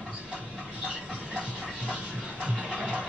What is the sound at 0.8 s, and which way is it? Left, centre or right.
Music, right.